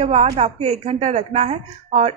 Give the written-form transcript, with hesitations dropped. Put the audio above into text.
बाद आपको 1 घंटा रखना है और।